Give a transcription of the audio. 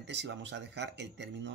Vamos a dejar el término.